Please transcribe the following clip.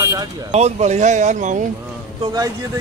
बहुत बढ़िया यार मामू। तो गाइस ये।